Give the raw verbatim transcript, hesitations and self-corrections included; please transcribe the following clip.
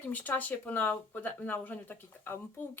Jakimś czasie po, na, po nałożeniu takiej ampułki.